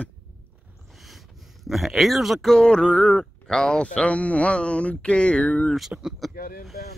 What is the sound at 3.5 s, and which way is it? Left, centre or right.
Speech, centre.